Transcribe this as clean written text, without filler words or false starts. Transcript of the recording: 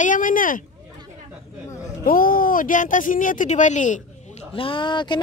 Ayah mana? Oh, dia hantar sini atau dia balik? Lah, kenapa?